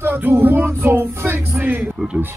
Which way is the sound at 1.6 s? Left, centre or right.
Right.